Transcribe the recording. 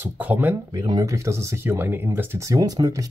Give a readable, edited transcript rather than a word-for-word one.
Zu kommen. Wäre möglich, dass es sich hier um eine Investitionsmöglichkeit